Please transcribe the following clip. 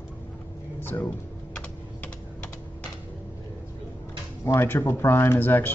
So y triple prime is actually